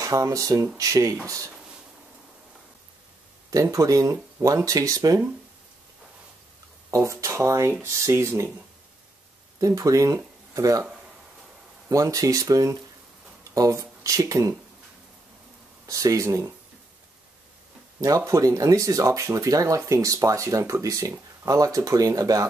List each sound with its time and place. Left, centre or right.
0.0 s speech: right
3.7 s speech: right
6.9 s speech: right
9.6 s speech: right
11.9 s speech: right
15.9 s speech: right
18.0 s speech: right